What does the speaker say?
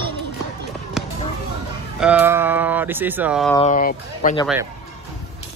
This is Panyaweb.